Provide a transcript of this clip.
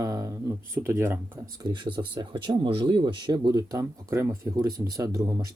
Ну, суто діарамка, скоріше за все. Хоча, можливо, ще будуть там окремо фігури 72 масштабу.